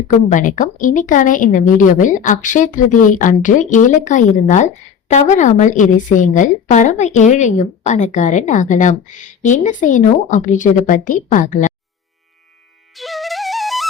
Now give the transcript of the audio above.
வணக்கம். இன்னைக்கான இந்த வீடியோவில் அக்ஷய திருதியை அன்று ஏலக்காய் இருந்தால் தவறாமல் இதை செய்யுங்கள், பரம ஏழையும் பணக்காரன் ஆகலாம். என்ன செய்யணும் அப்படின்றத பத்தி பார்க்கலாம்.